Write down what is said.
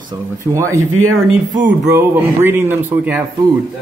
So if you ever need food, bro, I'm breeding them so we can have food.